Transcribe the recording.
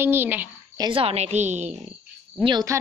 000 này. Cái giỏ này thì nhiều thân.